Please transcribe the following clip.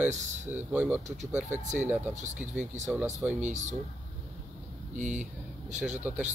Jest w moim odczuciu perfekcyjna, tam wszystkie dźwięki są na swoim miejscu i myślę, że to też.